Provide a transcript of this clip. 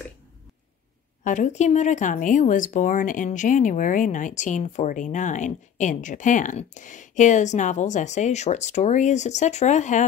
Haruki Murakami was born in January 1949 in Japan. His novels, essays, short stories, etc. have